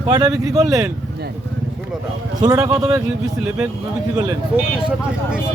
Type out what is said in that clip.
কয়টা বিক্রি করলেন? 16টা। কত বিক্রি করলেন? 2400 ঠিক দিছি।